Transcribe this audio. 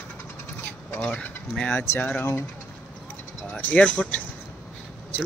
और मैं आज जा रहा हूँ एयरपोर्ट।